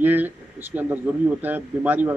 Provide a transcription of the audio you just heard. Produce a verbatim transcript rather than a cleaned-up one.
ये इसके अंदर ज़रूरी होता है। बीमारी।